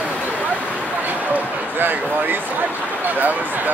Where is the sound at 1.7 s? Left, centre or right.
Right.